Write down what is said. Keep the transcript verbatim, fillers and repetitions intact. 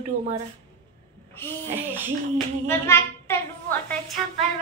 हमारा। बहुत अच्छा।